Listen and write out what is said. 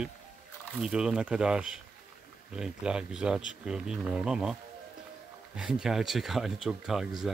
Videoda ne kadar renkler güzel çıkıyor bilmiyorum ama gerçek hali çok daha güzel.